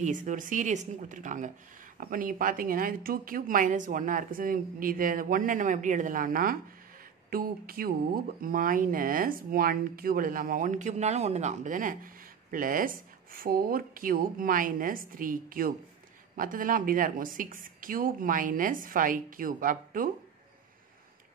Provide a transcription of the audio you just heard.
இது ஒரு சீரியஸ்னு கொடுத்துருக்காங்க. அப்போ நீங்கள் பார்த்தீங்கன்னா இது 2 கியூப் மைனஸ் ஒன்னாக இருக்குது. ஸோ இதை ஒன்றை நம்ம எப்படி எழுதலாம்னா 2 cube minus 1 cube எழுதலாமா? 1 கியூப்னாலும் ஒன்று தான், அப்படி தானே? Plus 4 cube minus 3 cube. மற்றதெல்லாம் அப்படி தான் இருக்கும். 6 cube minus 5 cube up to.